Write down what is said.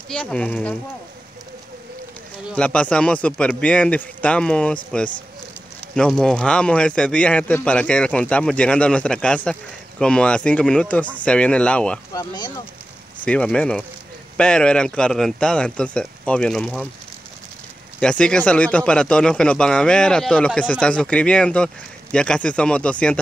Tierra para juntar fuego. La pasamos súper bien, disfrutamos, pues nos mojamos ese día, gente, para que les contamos, llegando a nuestra casa, como a 5 minutos se viene el agua. Va menos. Sí, va menos. Pero eran carrentadas, entonces obvio nos mojamos. Y así que saluditos para todos los que nos van a ver, a todos los que se están suscribiendo. Ya casi somos 200.